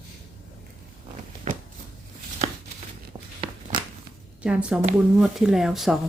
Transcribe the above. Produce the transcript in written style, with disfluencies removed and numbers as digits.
อาจารย์สมบุญงวดที่แล้ว